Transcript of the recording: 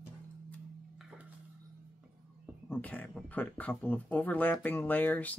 Okay, we'll put a couple of overlapping layers.